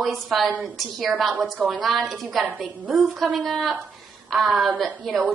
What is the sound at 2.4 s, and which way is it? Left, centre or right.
Speech, centre.